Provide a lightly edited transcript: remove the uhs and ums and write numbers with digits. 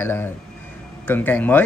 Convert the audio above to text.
Là cần càng mới.